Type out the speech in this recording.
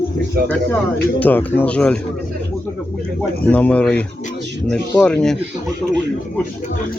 Так, на жаль, номери не парні.